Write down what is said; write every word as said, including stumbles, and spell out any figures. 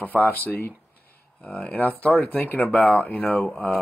A five seed. Uh, and I started thinking about, you know, uh,